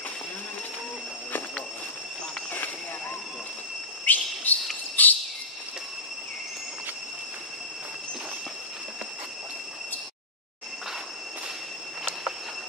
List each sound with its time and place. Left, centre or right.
4.1 s bird: left
4.5 s cricket: left